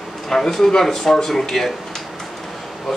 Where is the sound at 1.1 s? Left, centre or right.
Centre.